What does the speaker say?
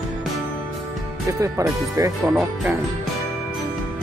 Esto es para que ustedes conozcan.